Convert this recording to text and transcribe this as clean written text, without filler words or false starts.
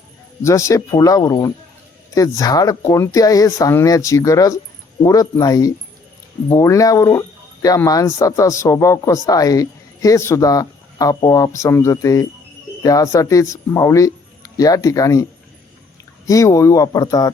जसे फुलावरून ते झाड कोणते आहे हे सांगण्याची गरज उरत नाही, बोलण्यावरून त्या माणसाचा स्वभाव कसा आहे हे सुद्धा आपोआप समजते. त्यासाठीच माऊली या ठिकाणी ही ओवी वापरतात.